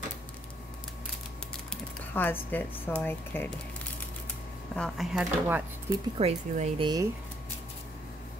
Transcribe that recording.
I paused it so I could, well, I had to watch DP Crazy Lady.